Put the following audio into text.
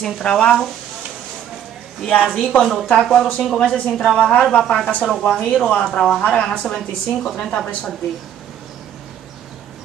Sin trabajo. Y allí cuando está 4 o 5 meses sin trabajar, va para casa de los guajiros a trabajar, a ganarse 25, 30 pesos al día.